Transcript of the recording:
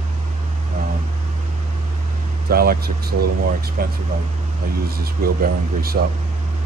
Dielectric's a little more expensive. I use this wheel bearing grease up.